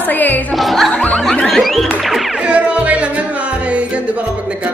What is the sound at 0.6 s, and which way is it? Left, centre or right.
Music, centre.